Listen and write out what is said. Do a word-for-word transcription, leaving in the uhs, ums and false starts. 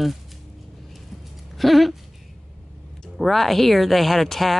Right here, they had a tavern.